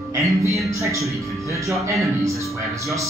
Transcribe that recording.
Envy and treachery can hurt your enemies as well as yourself.